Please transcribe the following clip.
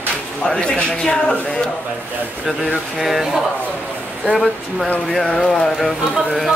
좀 빨리 끝나긴 했는데 그래도 이렇게 짧았지만 우리 아로하 여러분들을.